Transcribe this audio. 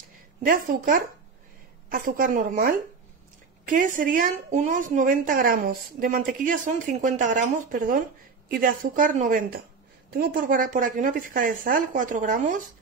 De azúcar, azúcar normal, que serían unos 90 gramos. De mantequilla son 50 gramos, perdón, y de azúcar 90. Tengo por aquí una pizca de sal, 4 gramos.